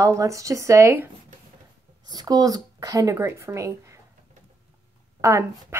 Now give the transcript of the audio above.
Let's just say school's kind of great for me. I'm